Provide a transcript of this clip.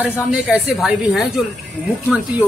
हमारे सामने एक ऐसे भाई भी हैं जो मुख्यमंत्री।